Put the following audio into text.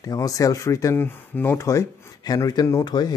তেওঁ self written note হয়, hand written note হয়।